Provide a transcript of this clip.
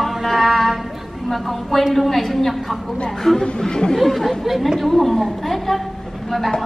Là mà còn quên luôn ngày sinh nhật thật của bạn. Nó trúng mùng 1 Tết á mà bạn.